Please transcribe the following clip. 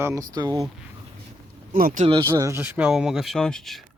No z tyłu na tyle, że śmiało mogę wsiąść.